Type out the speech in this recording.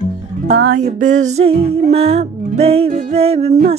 Are you busy, my baby, baby, my